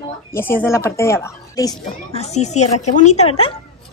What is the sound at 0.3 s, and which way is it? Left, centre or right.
Speech, centre.